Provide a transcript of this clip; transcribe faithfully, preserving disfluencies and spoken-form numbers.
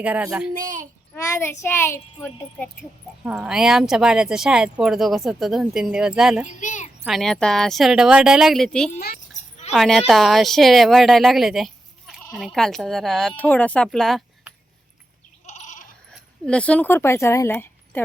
का राधा? माझं शाळेत पोट दुखत होतं. हा, आणि आमच्या बाल्याचं शाळेत पोट दुखत होतं दोन तीन दिवस झालं. आणि आता शर्ट वरडायला लागली ती आणि आता शेळ्या वरडायला लागले ते. आणि कालचा जरा थोडासा आपला लसूण खुरपायचा राहिलाय.